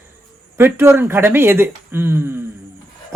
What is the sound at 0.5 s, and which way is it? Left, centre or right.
Speech, centre.